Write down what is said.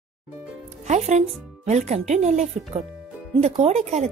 Hi friends, welcome to Nellai food court. இந்த கோடைக்கால